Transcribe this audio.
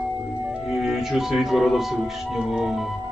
Кличу світло рода Всевишнього.